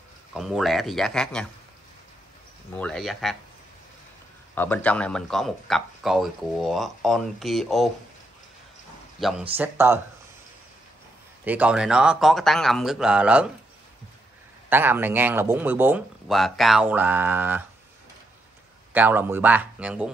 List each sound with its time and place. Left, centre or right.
0.3 s speech: centre
2.8 s speech: centre
4.6 s speech: centre
9.2 s speech: centre
11.4 s speech: centre
14.7 s speech: centre
18.9 s speech: centre